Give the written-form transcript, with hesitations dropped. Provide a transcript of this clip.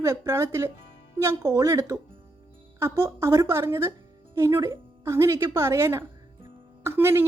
വെപ്രാളത്തിൽ ഞാൻ കോളെടുത്തു. അപ്പോൾ അവർ പറഞ്ഞത് എന്നോട് അങ്ങനെയൊക്കെ പറയാനാ. അങ്ങനെ.